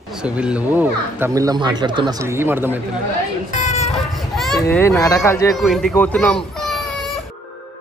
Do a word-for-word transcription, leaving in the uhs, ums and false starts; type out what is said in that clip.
So వీళ్ళు తమిళ్లో మాట్లాడుతున్న అసలు ఏం అర్థమవుతుంది. ఏ నాటకాలు చేయకు, ఇంటికి పోతున్నాం.